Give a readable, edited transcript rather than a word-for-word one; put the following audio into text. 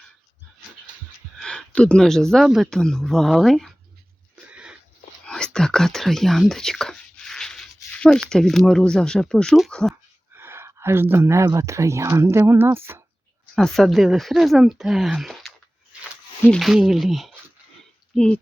Тут ми вже забетонували. Ось така трояндочка. Бачите, від мороза вже пожухла. Аж до неба троянди у нас. Насадили хризантем і білі, і